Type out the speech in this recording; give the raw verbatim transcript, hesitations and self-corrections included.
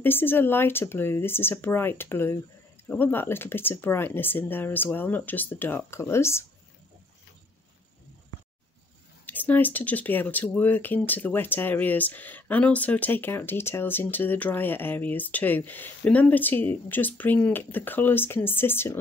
This is a lighter blue, this is a bright blue. I want that little bit of brightness in there as well, not just the dark colours. It's nice to just be able to work into the wet areas and also take out details into the drier areas too. Remember to just bring the colours consistently.